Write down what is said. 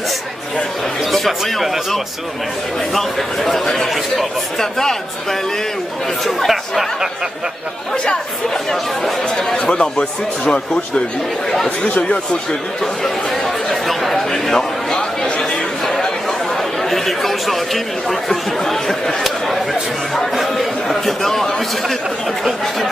C'est pas parce qu'ils connaissent pas ça, mais Non. Ils sont juste pas bons. Tu t'attends à du ballet ou quelque chose. Tu vois, dans Bossy, tu joues un coach de vie. As-tu déjà eu un coach de vie, toi? Non. Non. Il y a eu des coachs de hockey, mais j'ai pas eu de coach de vie. Non.